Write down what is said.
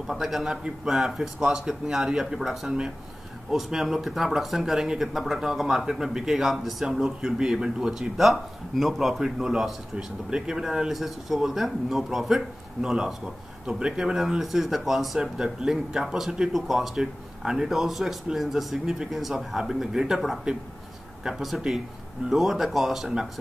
पता करना आपकी फिक्स कॉस्ट कितनी आ रही है आपकी प्रोडक्शन में, उसमें हम लोग कितना प्रोडक्शन करेंगे, कितना प्रोडक्ट हमारा मार्केट में बिकेगा, जिससे हम लोग will be able to achieve the no profit no loss situation. तो break even analysis उसको बोलते हैं, no profit no loss को। तो break even analysis the concept that link capacity to cost it, and it also explains the significance of having the greater productive capacity, lower the cost and maximize.